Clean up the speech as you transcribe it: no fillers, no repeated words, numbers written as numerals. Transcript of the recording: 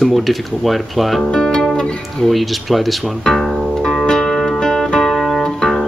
The more difficult way to play it, or you just play this one.